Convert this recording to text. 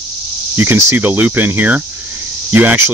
You can see the loop in here. You actually